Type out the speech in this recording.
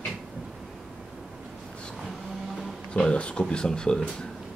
So I scoop this one first.